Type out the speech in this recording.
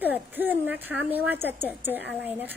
เกิดขึ้นนะคะ ไม่ว่าจะเจออะไรนะคะ